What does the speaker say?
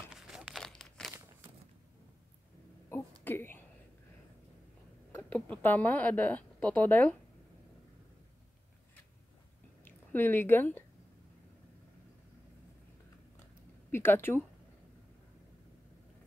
Oke. Kartu pertama ada Totodile, Lilligant, Pikachu,